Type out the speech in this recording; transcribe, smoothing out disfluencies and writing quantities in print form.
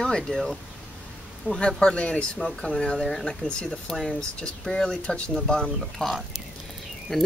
Now I do. I don't have hardly any smoke coming out of there, and I can see the flames just barely touching the bottom of the pot. And